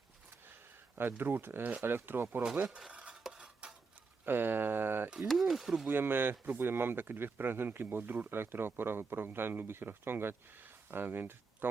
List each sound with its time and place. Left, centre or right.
0.9 s speech: right
2.6 s stir: centre
2.9 s stir: right
4.3 s speech: right
5.3 s speech: centre
5.8 s speech: right